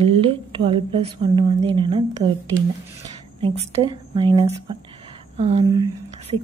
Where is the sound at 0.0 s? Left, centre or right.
Centre.